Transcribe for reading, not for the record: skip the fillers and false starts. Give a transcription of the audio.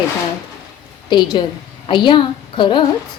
येतात. तेजल, अय्या, खरंच?